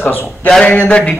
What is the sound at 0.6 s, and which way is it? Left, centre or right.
Speech, left.